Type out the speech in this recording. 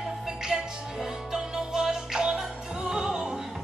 Forget you. Don't know what I'm gonna do.